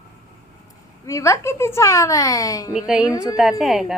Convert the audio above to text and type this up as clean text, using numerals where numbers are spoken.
मी बघ किती छान आहे. मी काही इंचू ताते आहे का?